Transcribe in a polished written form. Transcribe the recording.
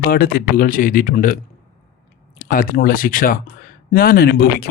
ഒരുപാട് തെറ്റുകൾ ചെയ്തിട്ടുണ്ട്. അതിനുള്ള ശിക്ഷ ഞാൻ അനുഭവിക്കും.